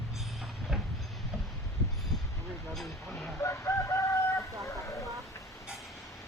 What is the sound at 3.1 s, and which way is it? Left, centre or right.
Chicken, centre.